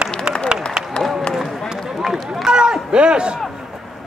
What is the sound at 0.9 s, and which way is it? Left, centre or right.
Run, left.